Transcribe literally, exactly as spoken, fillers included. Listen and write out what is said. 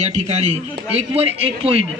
या ठिकाणी एक वर एक पॉईंट.